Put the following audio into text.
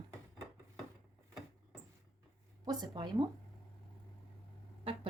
Посипаємо. Так.